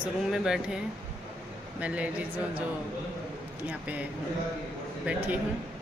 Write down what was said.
Room में बैठे हैं, मैं लेडीज़ हूँ जो यहाँ पे बैठी हूँ।